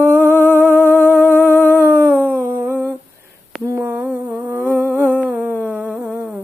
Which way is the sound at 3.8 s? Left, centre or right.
Centre.